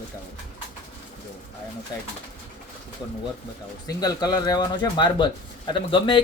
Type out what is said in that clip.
બતાવો. જો, આ એનો સાઈડ ઉપરનું વર્ક બતાવો. સિંગલ કલર રહેવાનો છે, માર્બલ. આ તમે ગમે.